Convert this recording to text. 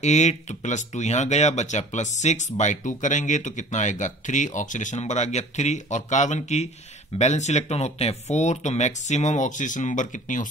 8, तो +2 यहां गया, बचा +6 बाई 2 करेंगे तो कितना आएगा 3, ऑक्सीडेशन नंबर आ गया 3। और कार्बन की बैलेंस इलेक्ट्रॉन होते हैं 4, तो maximum oxidation number कितनी हो